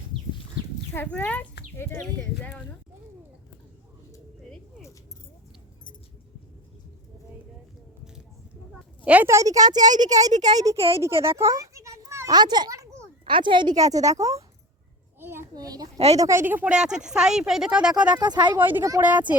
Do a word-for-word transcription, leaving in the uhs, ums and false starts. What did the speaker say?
Surprise, এটা আমি দেখো না। এই তো এইদিকে আছে, এইদিকে এইদিকে এইদিকে এইদিকে দেখো। আচ্ছা আচ্ছা, এইদিকে আছে দেখো, এই দেখো এইদিকে পড়ে আছে সাইফ, এই দেখো দেখো দেখো সাইফ ওইদিকে পড়ে আছে।